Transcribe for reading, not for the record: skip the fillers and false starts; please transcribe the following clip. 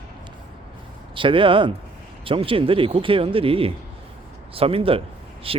최대한 정치인들이, 국회의원들이 서민들,